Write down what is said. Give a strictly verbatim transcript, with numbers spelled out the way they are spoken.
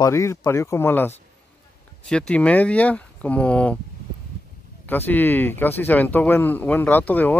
parir, parió como a las siete y media, como casi, casi se aventó buen, buen rato de horas.